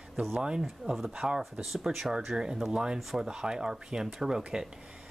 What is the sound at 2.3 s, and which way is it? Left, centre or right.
Speech, centre.